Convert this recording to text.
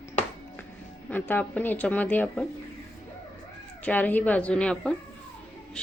आता आपण याच्यामध्ये आपण चारही बाजूने आपण.